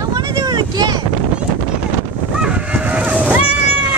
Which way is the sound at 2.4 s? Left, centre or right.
Right.